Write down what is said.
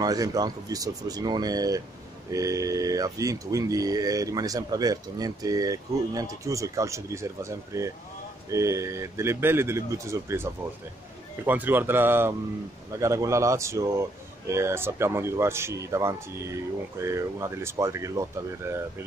Ad esempio anche ho visto il Frosinone ha vinto, quindi rimane sempre aperto, niente è chiuso, il calcio ti riserva sempre delle belle e delle brutte sorprese a volte. Per quanto riguarda la gara con la Lazio, sappiamo di trovarci davanti comunque una delle squadre che lotta per